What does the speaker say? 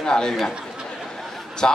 那里面。